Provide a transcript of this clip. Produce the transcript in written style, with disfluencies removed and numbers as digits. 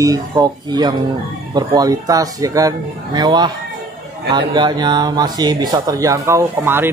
Koki yang berkualitas ya kan, mewah, harganya masih bisa terjangkau. Kemarin.